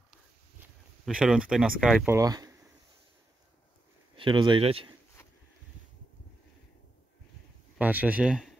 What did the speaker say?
Wyszedłem tutaj na skraj pola się rozejrzeć. Patrzę się.